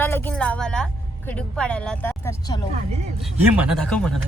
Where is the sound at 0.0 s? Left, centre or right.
Centre.